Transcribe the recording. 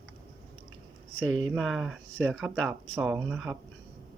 เสมาเสือคาบดาบ2นะครับ